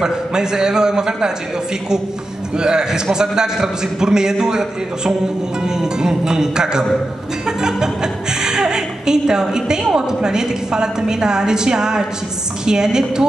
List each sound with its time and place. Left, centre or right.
0.0 s a man's voice: centre
2.5 s a man's voice: centre